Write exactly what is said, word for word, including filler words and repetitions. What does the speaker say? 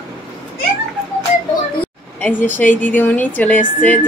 এই যে সেই দিদিমণি চলে এসছে।